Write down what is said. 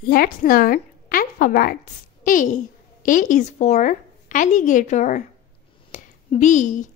Let's learn alphabets. A. A is for alligator. B.